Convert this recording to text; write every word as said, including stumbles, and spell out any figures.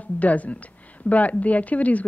Doesn't. But the activities